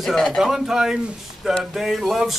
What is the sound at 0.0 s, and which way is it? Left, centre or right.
Speech, centre.